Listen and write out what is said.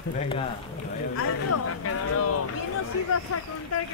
Venga. Aldo, ¿qué nos ibas a contar?